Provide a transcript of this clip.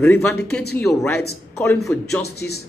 Revindicating your rights, calling for justice.